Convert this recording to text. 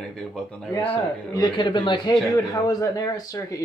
Anything about the NARA circuit. You could have been like, hey, dude, how was that NARA circuit?